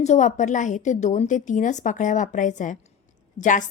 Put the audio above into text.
जो वापरला आहे ते 2 ते 3च पाकळ्या वापरायचा आहे. जास्त.